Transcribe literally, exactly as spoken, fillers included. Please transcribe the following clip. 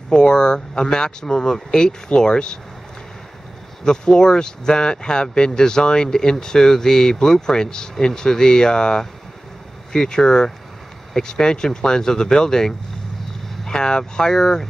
For a maximum of eight floors. The floors that have been designed into the blueprints, into the uh, future expansion plans of the building, have higher